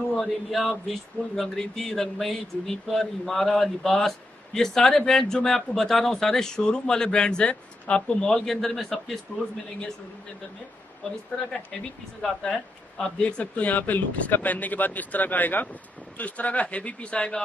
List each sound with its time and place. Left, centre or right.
0.1 s speech: centre
11.3 s a man's voice: left
12.2 s speech: centre
13.2 s a man's voice: left